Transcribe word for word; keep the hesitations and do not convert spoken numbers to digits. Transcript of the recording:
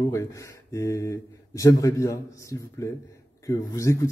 Et, et j'aimerais bien, s'il vous plaît, que vous écoutiez.